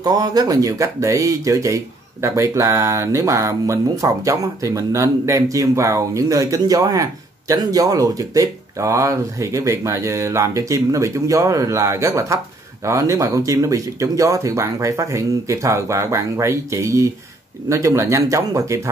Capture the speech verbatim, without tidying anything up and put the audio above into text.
Có rất là nhiều cách để chữa trị, đặc biệt là nếu mà mình muốn phòng chống thì mình nên đem chim vào những nơi kín gió ha, tránh gió lùa trực tiếp. Đó thì cái việc mà làm cho chim nó bị trúng gió là rất là thấp. Đó, nếu mà con chim nó bị trúng gió thì bạn phải phát hiện kịp thời và bạn phải trị, nói chung là nhanh chóng và kịp thời.